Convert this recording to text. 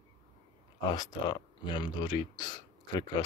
Asta mi-am dorit, cred că.